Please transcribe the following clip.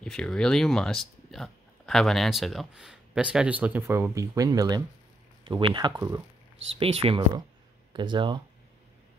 If you really must have an answer though, best characters looking for would be Wind Milim, the Wind Hakuru, Space Rimuru, Gazelle,